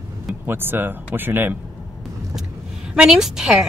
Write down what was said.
What's your name? My name's Paris.